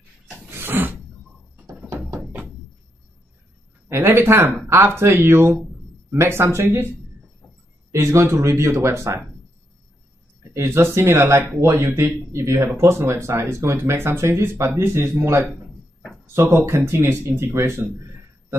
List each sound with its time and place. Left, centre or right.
0.5 s a sound: right
3.9 s speech: right
7.9 s speech: right
10.5 s speech: right
16.3 s speech: right